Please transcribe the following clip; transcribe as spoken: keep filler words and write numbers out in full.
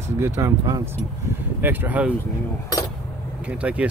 This is a good time to find some extra hose, and you know, can't take this.